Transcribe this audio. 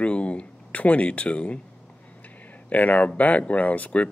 Through 22. And our background scripture